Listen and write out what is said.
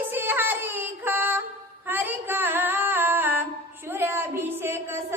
हरिखा हरिका सूर्याभिषेक.